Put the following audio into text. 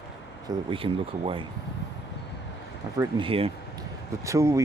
so that we can look away. I've written here, the tool we